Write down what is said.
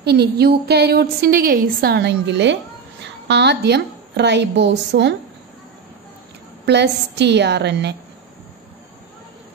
ഇനി യൂകാരിയോട്സിന്റെ കേസ് ആണെങ്കിൽ ആദ്യം ribosome plus tRNA.